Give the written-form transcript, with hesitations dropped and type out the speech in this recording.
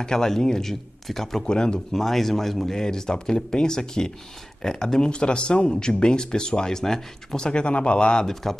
Naquela linha de ficar procurando mais e mais mulheres e tal, porque ele pensa que a demonstração de bens pessoais, né? Tipo, mostrar que ele tá na balada e ficar